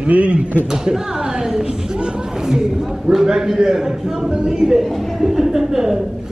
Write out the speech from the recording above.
We're back again. I can't believe it.